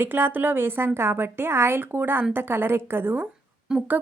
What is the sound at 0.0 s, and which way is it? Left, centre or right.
A woman's voice, right.